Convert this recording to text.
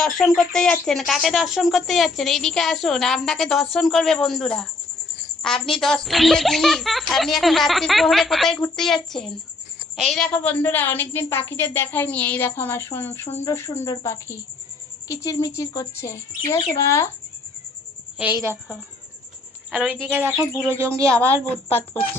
দর্শন করতে যাচ্ছেন? কাকে দর্শন করতে যাচ্ছেন? এইদিকে আসুন, আপনাকে দর্শন করবে বন্ধুরা। আপনি দর্শনীয় জিনিস। আপনি এখন রাত্রির প্রহরে কোথায় ঘুরতে যাচ্ছেন? এই দেখো বন্ধুরা, অনেকদিন পাখিদের দেখাইনি। এই দেখো আমার সুন্দর সুন্দর পাখি কিচির মিচির করছে। কি আছে বা? এই দেখো, আর ওইদিকে দেখো বুড়ো জঙ্গি আবার উৎপাত করছে।